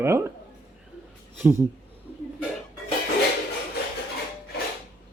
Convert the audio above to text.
હો.